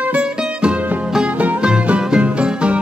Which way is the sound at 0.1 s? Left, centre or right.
Right.